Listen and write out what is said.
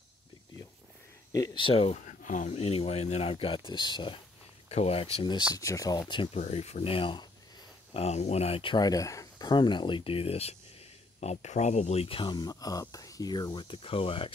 Big deal. Anyway, and then I've got this coax, and this is just all temporary for now. When I try to permanently do this, I'll probably come up here with the coax.